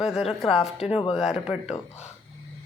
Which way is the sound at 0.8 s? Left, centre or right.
Left.